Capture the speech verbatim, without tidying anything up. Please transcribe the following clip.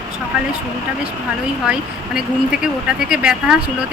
সকালে শুরুটা বেশ ভালোই হয়, মানে ঘুম থেকে ওঠা থেকে ব্যথা শুলো।